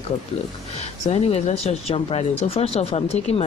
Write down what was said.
Makeup look. So anyways, let's just jump right in. So first off, I'm taking my